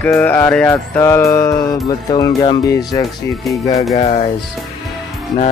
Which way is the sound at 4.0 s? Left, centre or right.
Left.